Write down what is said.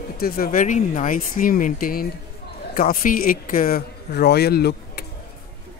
It is a very nicely maintained, काफ़ी एक royal look.